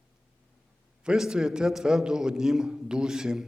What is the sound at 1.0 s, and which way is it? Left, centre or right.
A man's voice, centre.